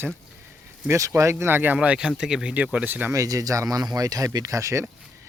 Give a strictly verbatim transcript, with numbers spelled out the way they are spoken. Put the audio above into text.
বেশ কয়েকদিন আগে আমরা এখান থেকে ভিডিও করেছিলাম এই যে German white hybrid ঘাসের।